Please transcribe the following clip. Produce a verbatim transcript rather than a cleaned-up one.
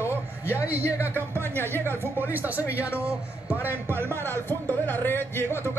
Y ahí llega Campaña, llega el futbolista sevillano para empalmar al fondo de la red. Llegó a tocar.